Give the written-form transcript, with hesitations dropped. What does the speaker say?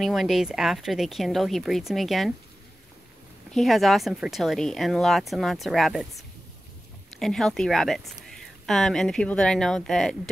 21 days after they kindle, he breeds them again. He has awesome fertility and lots and lots of rabbits and healthy rabbits. And the people that I know that